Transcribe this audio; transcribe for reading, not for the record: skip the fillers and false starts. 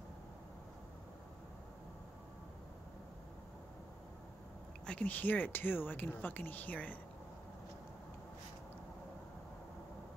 I can hear it too. I can fucking hear it.